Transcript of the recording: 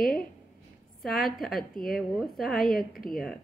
साथ आती है वो सहायक क्रिया।